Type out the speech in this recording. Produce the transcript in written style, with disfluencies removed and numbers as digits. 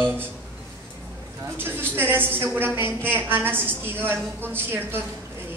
Muchos de ustedes seguramente han asistido a algún concierto.